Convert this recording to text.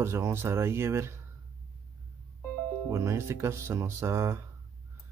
Vamos a ver a Yever. Bueno, en este caso se nos ha